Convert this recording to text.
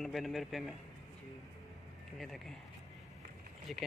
90-90 रुपये में। ये देखें, ये।